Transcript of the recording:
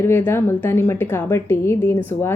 ఆయుర్వేద ముల్తానీ మట్టి కాబట్టి దీని సువాసన.